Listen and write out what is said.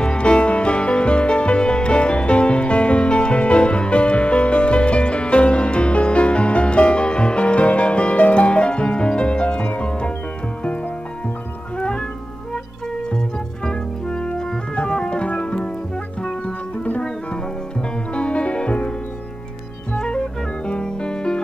(no speech)